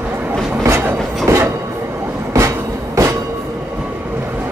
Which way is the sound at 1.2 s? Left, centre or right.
Right.